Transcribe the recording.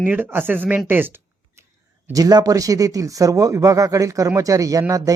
Need assessment test. जिल्हा परिषदेतील सर्व विभागाकडील कर्मचारी यांना.